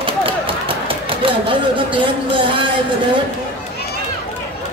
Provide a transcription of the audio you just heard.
Điểm bóng rổ cấp tiến 12-14.